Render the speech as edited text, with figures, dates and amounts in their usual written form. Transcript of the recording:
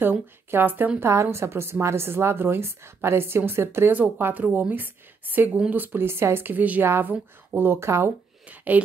Então que elas tentaram se aproximar desses ladrões, pareciam ser 3 ou 4 homens, segundo os policiais que vigiavam o local.